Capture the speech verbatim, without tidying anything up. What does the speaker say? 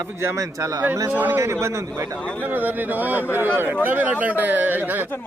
Traffic jam అయింది చాలా, ambulance పోనీకైనా ఇబ్బంది ఉంది బయట. ఎట్లా బ్రదర్, నేను మీరు ఎట్లా పోయినట్లంటే?